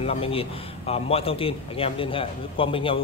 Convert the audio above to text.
50.000. Mọi thông tin anh em liên hệ với Quang Minh.